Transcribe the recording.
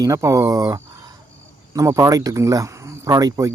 இப்போ நம்ம ப்ராடக்ட் இருக்குங்களா, ப்ராடக்ட் போய்.